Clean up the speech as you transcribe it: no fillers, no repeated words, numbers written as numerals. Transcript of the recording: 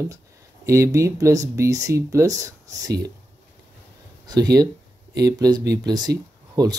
AB plus BC plus CA. So here A plus B plus C whole square.